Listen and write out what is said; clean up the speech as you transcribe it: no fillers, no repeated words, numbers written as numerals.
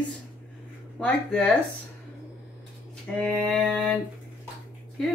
Like this. And you